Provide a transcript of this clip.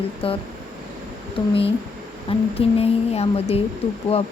तर तुम्ही आणखीनही यामध्ये तूप.